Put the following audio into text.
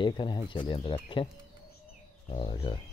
देख रहे हैं, चलें अब रखें और।